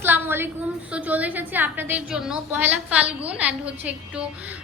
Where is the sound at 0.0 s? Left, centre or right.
Centre.